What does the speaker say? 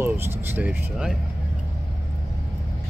Closed stage tonight.